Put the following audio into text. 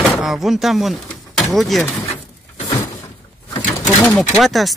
А вон там вон вроде, по-моему, плата.